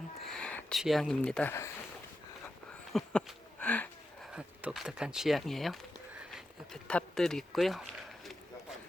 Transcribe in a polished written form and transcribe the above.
취향입니다. 독특한 취향이에요. 옆에 탑들 있고요.